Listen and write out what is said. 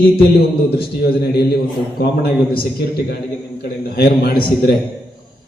ರೀತಿಯಲ್ಲಿ ಒಂದು ದೃಷ್ಟಿ ಯೋಜನೆ ಅಡಿಯಲ್ಲಿ ಒಂದು ಕಾಮನ್ ಆಗಿ ಒಂದು ಸೆಕ್ಯೂರಿಟಿ ಗಾರ್ಡಿಗೆ ನಿಮ್ಮ ಕಡೆಯಿಂದ ಹೈರ್ ಮಾಡಿಸಿದ್ರೆ.